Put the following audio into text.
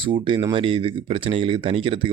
சூட்டு இந்த மாதிரி இதுக்கு பிரச்சனைகளுக்கு தணிக்கிறதுக்கு.